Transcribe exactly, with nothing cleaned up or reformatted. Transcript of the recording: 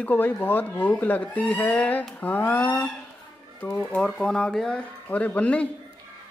को भाई बहुत भूख लगती है। हाँ तो और कौन आ गया है? अरे बन्नी।